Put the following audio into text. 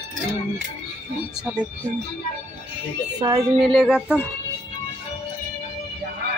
अच्छा देखते हैं, साइज मिलेगा तो।